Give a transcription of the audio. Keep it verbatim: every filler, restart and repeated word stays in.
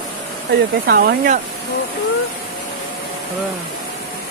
Ayo teh sawahnya. Heeh.